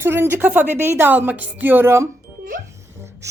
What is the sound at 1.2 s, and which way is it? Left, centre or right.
Speech, right.